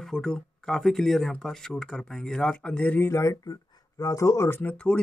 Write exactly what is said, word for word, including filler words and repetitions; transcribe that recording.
Photo काफ़ी clear यहाँ पर शूट कर पाएंगे। रात अंधेरी लाइट रात हो और उसमें थोड़ी।